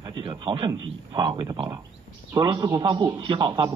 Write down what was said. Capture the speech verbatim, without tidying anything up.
台记者曹胜吉发回的报道。俄罗斯国防部七号发布。